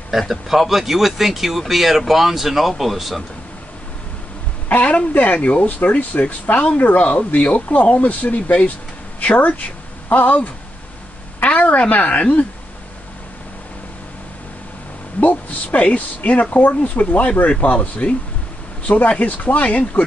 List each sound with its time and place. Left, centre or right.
0.3 s speech: centre
4.6 s speech: left
11.4 s a sound: left
11.9 s speech: left
15.1 s speech: left